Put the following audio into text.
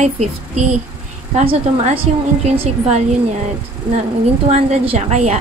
Ay 50. Kaso tumaas yung intrinsic value niya, naging 200 siya, kaya